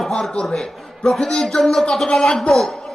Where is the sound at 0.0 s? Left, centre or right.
Centre.